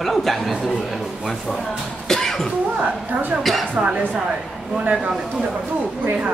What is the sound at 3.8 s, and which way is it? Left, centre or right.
Speech, right.